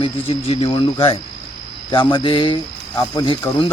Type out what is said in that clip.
समितीची जी निवडणूक आहे त्यामध्ये आपण हे करून.